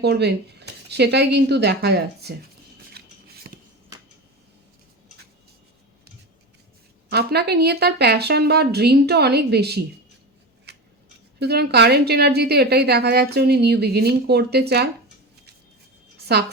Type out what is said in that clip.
করবেন, সেটাই কিন্তু দেখা যাচ্ছে। আপনাকে নিয়ে তার প্যাশন বা ড্রিমটা অনেক বেশি। সুতরাং কারেন্ট এনার্জিতে এটাই দেখা যাচ্ছে, উনি নিউ বিগিনিং করতে চায়।